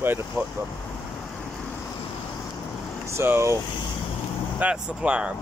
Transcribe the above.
Where to put them. So that's the plan.